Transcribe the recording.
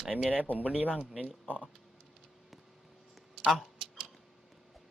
ไหนมีอะไรให้ผมบูลลี่บ้างในนี้อ๋อ เอ้า